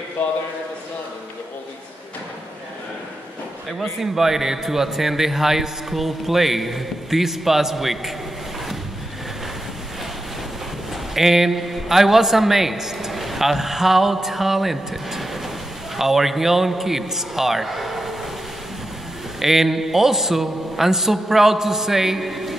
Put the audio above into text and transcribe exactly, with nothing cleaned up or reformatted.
Father, and of the Son, and of the Holy Spirit. I was invited to attend the high school play this past week, and I was amazed at how talented our young kids are. And also, I'm so proud to say